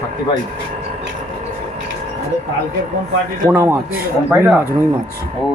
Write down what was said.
পোনা মাছ, রুই মাছ, রুই মাছ।